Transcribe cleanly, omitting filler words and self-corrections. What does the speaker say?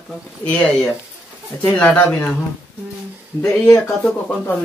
Iya, iya. Acha, lada bina ho. De iya, katu ko kon pa.